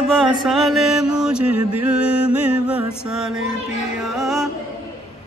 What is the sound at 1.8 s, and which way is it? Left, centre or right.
Mantra, centre.